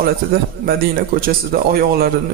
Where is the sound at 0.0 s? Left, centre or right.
Right.